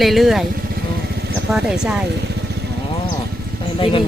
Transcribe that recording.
เรื่อยๆก็พอได้ใช้ อ๋อได้เงิน